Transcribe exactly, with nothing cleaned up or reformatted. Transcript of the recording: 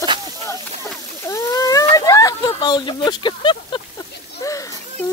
Попал немножко.